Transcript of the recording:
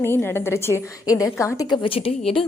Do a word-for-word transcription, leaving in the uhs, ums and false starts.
நடந்துருச்சு. இந்த கார்த்திக்கை வச்சுட்டு எதுவும்.